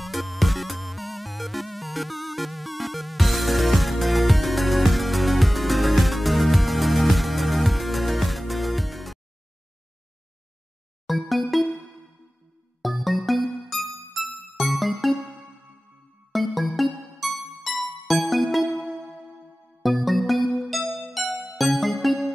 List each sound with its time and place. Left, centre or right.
0.0 s music: centre
11.1 s music: centre
12.8 s music: centre
16.3 s music: centre